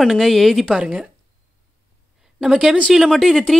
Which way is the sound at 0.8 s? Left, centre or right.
Right.